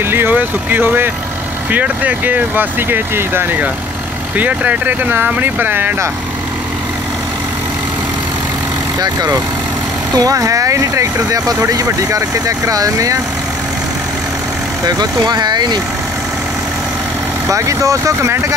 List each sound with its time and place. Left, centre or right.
0.0 s speech: right
10.1 s speech: right
17.5 s speech: right